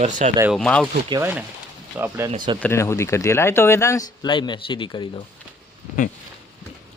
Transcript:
વરસાદ આવ્યો, માવઠું કહેવાય ને, તો આપણે એને છત્રીને સુધી કરી દઈએ. લાય તો વેદાંશ, લાય, મેં સીધી કરી દઉં.